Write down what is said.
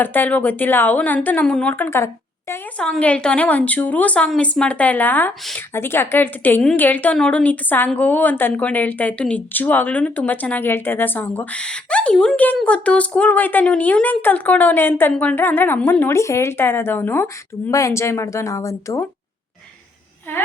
ಬರ್ತಾ ಇಲ್ವೋ ಗೊತ್ತಿಲ್ಲ, ಅವನಂತೂ ನಮ್ಮನ್ನು ನೋಡ್ಕೊಂಡು ಕರೆಕ್ಟಾಗೆ ಸಾಂಗ್ ಹೇಳ್ತವನೆ, ಒಂಚೂರೂ ಸಾಂಗ್ ಮಿಸ್ ಮಾಡ್ತಾ ಇಲ್ಲ. ಅದಕ್ಕೆ ಅಕ್ಕ ಹೇಳ್ತಿತ್ತು, ಹೆಂಗೆ ಹೇಳ್ತಾವ್ ನೋಡು ನೀತು ಸಾಂಗು ಅಂತ ಅಂದ್ಕೊಂಡು ಹೇಳ್ತಾ ಇತ್ತು. ನಿಜವಾಗ್ಲೂ ತುಂಬ ಚೆನ್ನಾಗಿ ಹೇಳ್ತಾ ಇದ್ದ ಸಾಂಗು. ನಾನು ಇವ್ನಿಗೆ ಹೆಂಗೆ ಗೊತ್ತು, ಸ್ಕೂಲ್ಗೆ ಹೋಯ್ತಾನೆ ಇವ್ನು, ಇವ್ನು ಹೆಂಗೆ ಕಲ್ತ್ಕೊಂಡವನೆ ಅಂತ ಅಂದ್ಕೊಂಡ್ರೆ, ಅಂದರೆ ನಮ್ಮನ್ನು ನೋಡಿ ಹೇಳ್ತಾ ಇರೋದು ಅವನು. ತುಂಬ ಎಂಜಾಯ್ ಮಾಡ್ದೋ ನಾವಂತೂ.